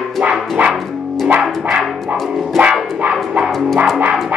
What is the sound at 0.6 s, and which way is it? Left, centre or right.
Music, right.